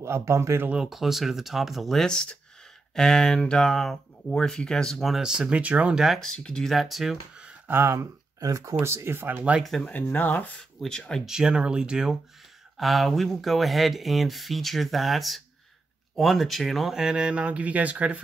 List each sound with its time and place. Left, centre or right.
0.0 s speech: right
0.7 s speech: centre
2.0 s speech: centre
5.2 s speech: centre
5.5 s speech: right
6.1 s speech: centre
7.6 s speech: right
10.1 s speech: left
10.9 s speech: centre
11.2 s speech: centre
12.7 s speech: centre
16.9 s speech: centre